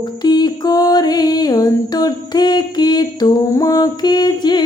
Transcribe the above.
ভক্তি করে অন্তর থেকে তোমাকে যে।